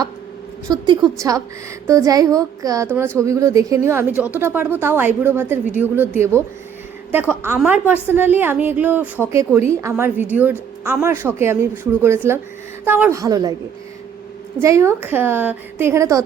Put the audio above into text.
সত্যি খুব ছাপ। তো যাই হোক, তোমরা ছবিগুলো দেখে নিও। আমি যতটা পারবো তাও আইবুড়ো ভাতের ভিডিওগুলো দেবো। দেখো, আমার পার্সোনালি আমি এগুলো শখে করি, আমার ভিডিওর আমার শখে আমি শুরু করেছিলাম, তো আমার ভালো লাগে। যাই হোক, তো এখানে।